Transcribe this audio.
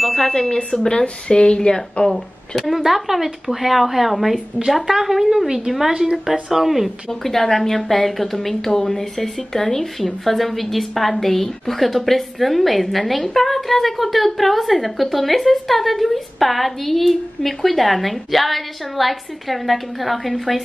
Vou fazer minha sobrancelha, ó. Não dá pra ver, tipo, real, real, mas já tá ruim no vídeo, imagina pessoalmente. Vou cuidar da minha pele, que eu também tô necessitando, enfim. Vou fazer um vídeo de spa day, porque eu tô precisando mesmo, né? Nem pra trazer conteúdo pra vocês, é porque eu tô necessitada de um spa, de me cuidar, né? Já vai deixando o like, se inscrevendo aqui no canal quem não for.